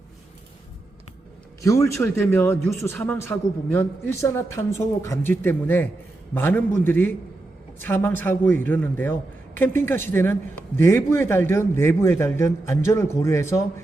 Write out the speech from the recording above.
겨울철 되면 뉴스 사망사고 보면 일산화탄소 감지 때문에 많은 분들이 사망사고에 이르는데요. 캠핑카 시대는 내부에 달든 외부에 달든 안전을 고려해서